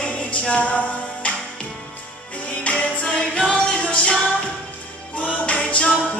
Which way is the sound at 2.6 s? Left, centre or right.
Left.